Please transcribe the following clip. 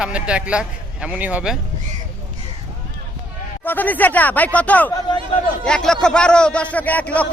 সামনেরটা 1 লাখ, এমনই হবে। কত নিচ্ছে এটা ভাই? কত? 1,12,000। দর্শক, 1 লক্ষ।